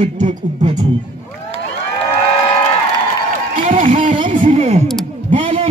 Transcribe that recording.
ወደቁበት። ኧረ ሐራም ሲሉ ባለ።